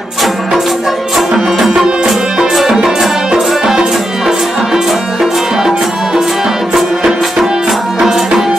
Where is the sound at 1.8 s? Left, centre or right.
Right.